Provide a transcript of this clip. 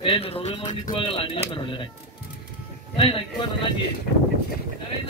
Pee emir oloing'oni duo ake laa ninye omir olikae. Naa ina kiguana natii ene. Neeku.